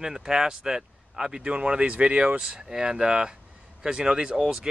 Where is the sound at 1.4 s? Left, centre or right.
Right.